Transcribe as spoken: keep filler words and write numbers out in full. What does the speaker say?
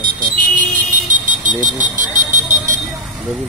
একটা লেবু, লেবুর।